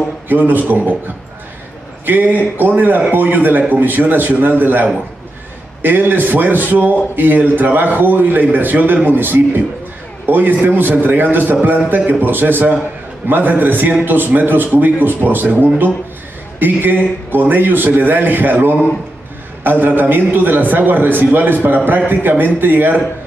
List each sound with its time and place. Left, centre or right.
0.3 s a man's voice: right